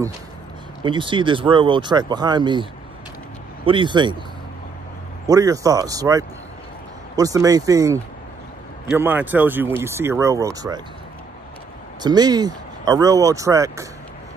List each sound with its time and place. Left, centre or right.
0.8 s speech: centre
5.2 s speech: centre
12.0 s speech: centre